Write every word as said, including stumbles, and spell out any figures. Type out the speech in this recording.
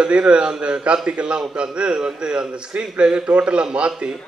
கதிர், அந்த கார்த்திக் எல்லாம் உட்காந்து வந்து அந்த ஸ்க்ரீன் பிளேவே டோட்டலாக மாற்றி.